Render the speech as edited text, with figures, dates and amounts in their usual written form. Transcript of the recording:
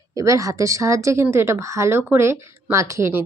এবার হাতের সাহায্যে কিন্তু এটা ভালো করে মাখিয়ে নিতে।